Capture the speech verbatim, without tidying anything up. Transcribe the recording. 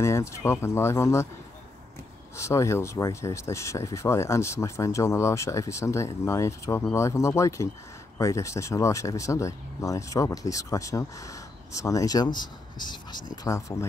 A M to twelve and live on the Surrey Hills radio station show every Friday. And this is my friend John, the live show every Sunday at nine A M to twelve and live on the Woking radio station, live show every Sunday, nine A M to twelve. At least question. Sign it, Jones. This is fascinating cloud formation.